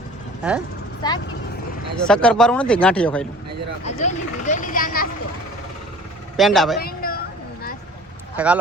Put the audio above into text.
હે, શક્કરપારું નથી, ગાંઠિયો ખાઈ લું. આ જોઈ લીધું, જોઈ લીધું, આ નાસ્તો. પેંડા ભાઈ. પેંડો નાસ્તો. હાલો.